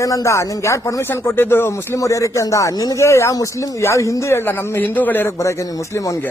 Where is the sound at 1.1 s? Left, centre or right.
Left.